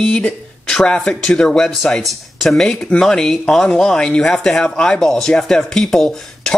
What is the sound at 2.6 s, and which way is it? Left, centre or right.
Speech, centre.